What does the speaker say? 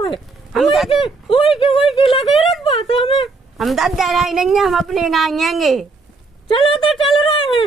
है। हम ओई के, ओई के, ओई के लगे रहत बातों में। हम दद्दा गाई नहीं है, हम अपने गाई हैंगे। चलो तो चल रहे हैं।